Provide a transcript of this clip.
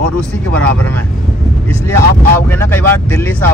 और उसी के बराबर में। इसलिए आप आओगे ना कई बार दिल्ली से।